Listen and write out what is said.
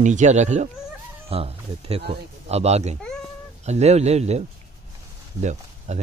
नीचे रख लो। हाँ, ये फेंको। अब आ गई। ले ले ले ले। अब।